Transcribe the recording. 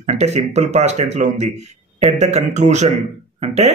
అంటే simple past టెన్స్లో ఉంది. At the conclusion అంటే.